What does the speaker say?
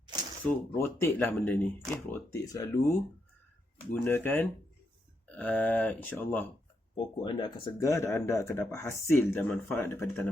So rotate lah benda ni. Okay, rotate selalu. Gunakan, insya-Allah pokok anda akan segar dan anda akan dapat hasil dan manfaat daripada tanaman.